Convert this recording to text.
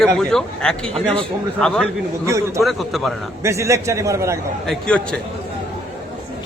বোঝো, একই জিনিস আবার নতুন করে করতে পারে না। বেশি লেকচারই মারবেন একদম। এই কি হচ্ছে?